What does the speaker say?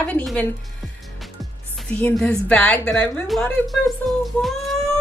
Haven't even seen this bag that I've been wanting for so long.